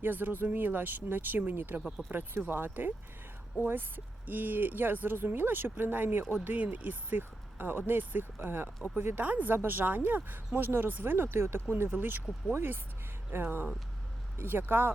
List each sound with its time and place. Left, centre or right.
0.0 s speech: right
11.7 s speech: right